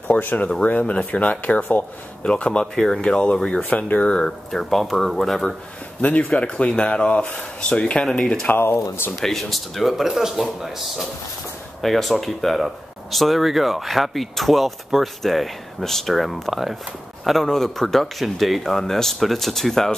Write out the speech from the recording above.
Portion of the rim, and if you're not careful, it'll come up here and get all over your fender or their bumper or whatever. And then you've got to clean that off. So you kind of need a towel and some patience to do it, but it does look nice, so I guess I'll keep that up. So there we go. Happy 12th birthday, Mr. M5. I don't know the production date on this, but it's a